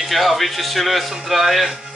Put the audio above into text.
Ik Avicii Silhouettes aan het draaien.